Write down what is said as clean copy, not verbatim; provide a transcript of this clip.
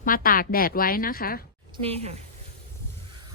มาตากแดดไว้นะคะ นี่ค่ะ